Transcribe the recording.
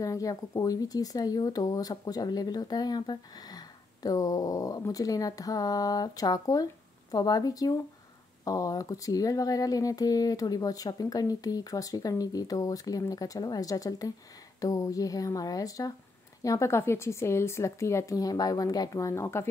तरह की आपको कोई भी चीज़ चाहिए हो तो सब कुछ अवेलेबल होता है यहाँ पर। तो मुझे लेना था charcoal for barbecue और कुछ सीरियल वगैरह लेने थे, थोड़ी बहुत शॉपिंग करनी थी, ग्रॉसरी करनी थी, तो उसके लिए हमने कहा चलो एसडा चलते हैं। तो ये है हमारा एसडा। यहाँ पर काफ़ी अच्छी सेल्स लगती रहती हैं, by one get one, और काफ़ी।